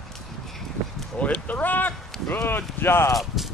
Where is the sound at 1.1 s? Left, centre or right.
Left.